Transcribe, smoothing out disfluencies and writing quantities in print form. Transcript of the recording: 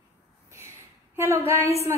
Hello guys!